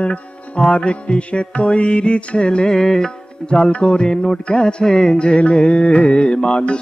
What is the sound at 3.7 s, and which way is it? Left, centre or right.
Music, left.